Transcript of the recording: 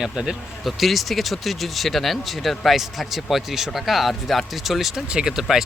আপনাদের। তো 30 থেকে 36 যদি সেটা নেন, সেটার প্রাইস থাকছে 3500 টাকা। আর যদি 38-40 নেন, সেক্ষেত্রে প্রাইস।